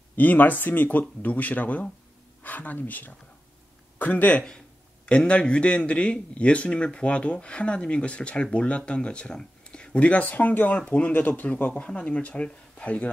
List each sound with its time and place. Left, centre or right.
0.1 s speech: left